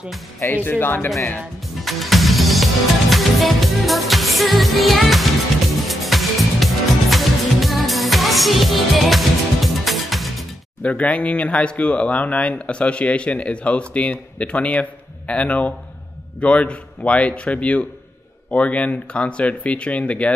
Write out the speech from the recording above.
Pacers on Demand. The Grant Union High School Alumni Association is hosting the 20th Annual George White Tribute Organ Concert featuring the guest.